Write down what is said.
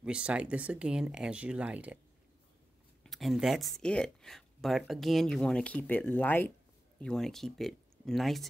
Recite this again as you light it. And that's it. But again, you want to keep it light. You want to keep it nice.